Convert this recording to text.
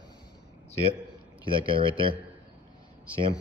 See it? See that guy right there? See him?